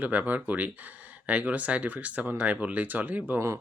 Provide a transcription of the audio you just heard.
ব্যবহার করি, এগুলো সাইড এফেক্টস তেমন নাই বললেই চলে এবং।